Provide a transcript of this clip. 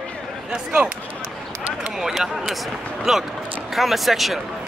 Let's go. Come on, y'all. Listen. Look, comment section.